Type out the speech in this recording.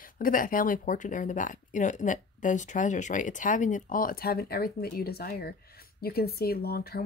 Look at that family portrait there in the back. You know, those treasures, right? It's having it all. It's having everything that you desire. You can see long-term.